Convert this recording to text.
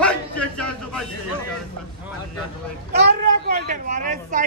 500, 400, 500, 50. अरे गोल्डन वारे.